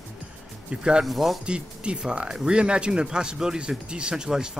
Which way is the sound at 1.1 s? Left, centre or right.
Centre.